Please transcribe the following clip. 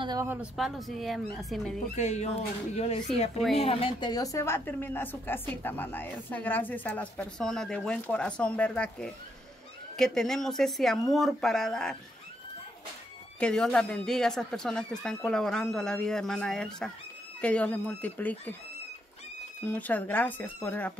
Debajo de los palos y ella así me dijo. Porque yo le decía, primeramente Dios se va a terminar su casita, mana Elsa, gracias a las personas de buen corazón, ¿verdad? Que tenemos ese amor para dar. Que Dios las bendiga a esas personas que están colaborando a la vida de mana Elsa. Que Dios les multiplique. Muchas gracias por el apoyo.